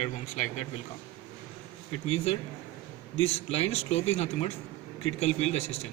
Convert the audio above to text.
Ohms, like that will come. It means that this line slope is nothing but critical field resistance.